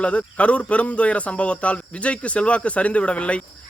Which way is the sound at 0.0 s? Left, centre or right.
Left.